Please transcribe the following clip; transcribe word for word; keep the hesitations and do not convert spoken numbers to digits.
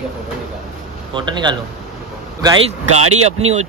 Photo निकालूं। Guys गाड़ी अपनी हो।